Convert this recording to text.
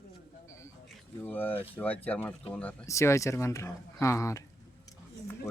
ಇವು ಶಿವಾಜಿ ಚರ್ಮನ್ ತೊಗೊಂಡಾರ. ಶಿವಾಜಿ ಚರ್ಮನ್ ರೀ. ಹಾಂ ಹಾಂ ರೀ.